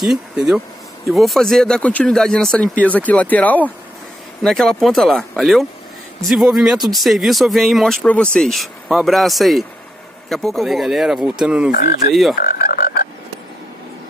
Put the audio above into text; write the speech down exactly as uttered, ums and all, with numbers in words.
Aqui, entendeu? E vou fazer, dar continuidade nessa limpeza aqui lateral, ó, naquela ponta lá, valeu? Desenvolvimento do serviço eu venho aí e mostro pra vocês. Um abraço aí. Daqui a pouco eu volto. Galera, voltando no vídeo aí, ó.